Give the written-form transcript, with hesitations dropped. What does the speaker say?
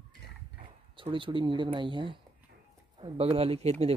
छोटी छोटी मीड़े बनाई हैं। बगल वाले खेत में देखो।